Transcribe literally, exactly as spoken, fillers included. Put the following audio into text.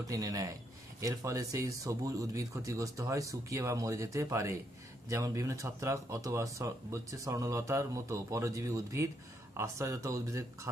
টেনে নেয়। এর ফলে সেই সবুজ উদ্ভিদ ক্ষতিগ্রস্ত হয়, শুকিয়ে বা মরে যেতে পারে। যেমন বিভিন্ন ছত্রাক অথবা হচ্ছে স্বর্ণলতার মতো পরজীবী উদ্ভিদ আশ্রয়দাতা উদ্ভিদের।